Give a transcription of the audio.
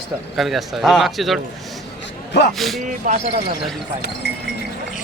कमी जास्त. हा. मागची जोड? जोडी 65,000 देऊ फायनल.